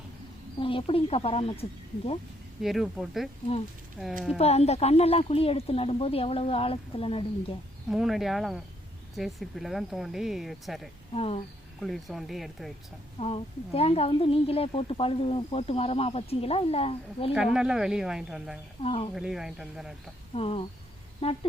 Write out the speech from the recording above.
எப்படிங்கக்கா பராமரிச்சுருக்கீங்க? எருவு போட்டு. இப்போ அந்த கண்ணெல்லாம் குழி எடுத்து நடும்போது எவ்வளவு ஆழத்தில் நடுவீங்க? 3 அடி ஆழம் ஜேசிபியில் தான் தோண்டி வச்சார். குழி தோண்டி எடுத்து வச்சோம். தேங்காய் வந்து நீங்களே போட்டு பழுது போட்டு மரமாக வச்சிங்களா இல்லை வெளியே? கண்ணெல்லாம் வெளியே வாங்கிட்டு வந்தாங்க. வெளியே வாங்கிட்டு வந்து நட்டோம். நட்டு.